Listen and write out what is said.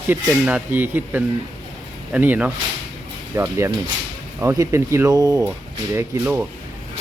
คิดเป็นนาทีคิดเป็น อันนี้เนาะ หยอดเหรียญนี่อ๋อคิดเป็นกิโล นี่เด้กิโล